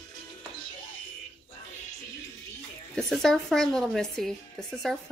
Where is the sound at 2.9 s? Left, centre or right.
Centre.